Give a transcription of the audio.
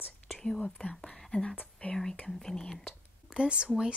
Two of them, and that's very convenient. This waist.